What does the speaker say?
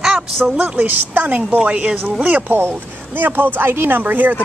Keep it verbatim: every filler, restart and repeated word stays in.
Absolutely stunning boy is Leopold. Leopold's I D number here at the